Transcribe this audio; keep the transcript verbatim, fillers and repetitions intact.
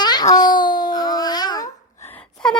어.